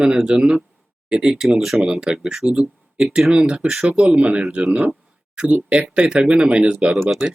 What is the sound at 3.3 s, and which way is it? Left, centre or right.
Speech, centre.